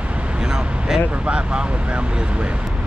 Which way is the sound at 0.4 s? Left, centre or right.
Centre.